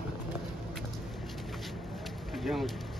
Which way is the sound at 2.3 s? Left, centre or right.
Centre.